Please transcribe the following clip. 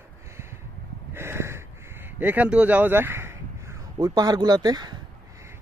এখান থেকেও যাওয়া যায় ওই পাহাড়গুলাতে।